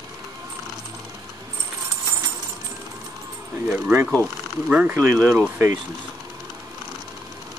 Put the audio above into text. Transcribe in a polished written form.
They got wrinkly little faces.